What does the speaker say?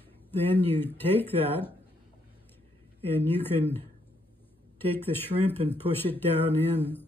Then you take that and you can take the shrimp and push it down in.